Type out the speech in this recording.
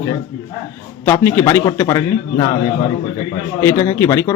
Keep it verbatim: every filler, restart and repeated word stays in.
তো আপনি কি বাড়ি করতে পারেননি? না, আমি বাড়ি করতে পারি। এই টাকা কি বাড়ি?